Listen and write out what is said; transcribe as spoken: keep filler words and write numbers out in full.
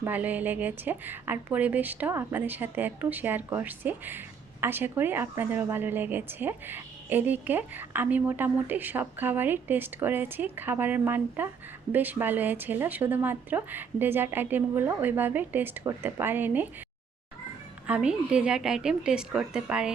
ভালোই লেগেছে। আর পরিবেশটাও আপনাদের সাথে একটু শেয়ার করছি, আশা করি আপনাদেরও ভালো লেগেছে। এদিকে আমি মোটামুটি সব খাবারই টেস্ট করেছি, খাবারের মানটা বেশ ভালোই ছিল। শুধুমাত্র ডেজার্ট আইটেমগুলো ওইভাবে টেস্ট করতে পারিনি, আমি dessert item test করতে পারি।